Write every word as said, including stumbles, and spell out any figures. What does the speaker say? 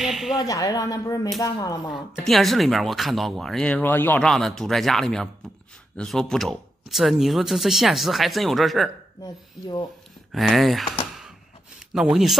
那堵到家里了，那不是没办法了吗？电视里面我看到过，人家说要账的堵在家里面，不说不走。这你说这这现实还真有这事儿。那有。哎呀，那我给你算。